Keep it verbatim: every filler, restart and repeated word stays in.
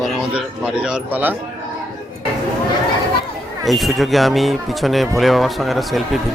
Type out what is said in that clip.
এবার আমাদের বাড়ি যাওয়ার পালা। এই সুযোগে আমি পিছনে ভোলে বাবার সঙ্গে একটা সেলফি।